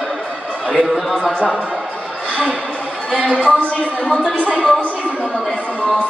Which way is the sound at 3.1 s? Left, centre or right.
Left.